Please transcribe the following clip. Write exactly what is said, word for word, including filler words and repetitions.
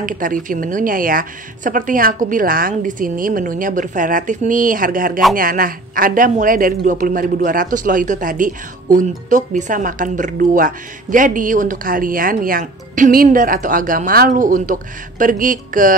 Kita review menunya ya. Seperti yang aku bilang, di sini menunya bervariatif nih harga-harganya. Nah, ada mulai dari dua puluh lima ribu dua ratus loh itu tadi untuk bisa makan berdua. Jadi untuk kalian yang minder atau agak malu untuk pergi ke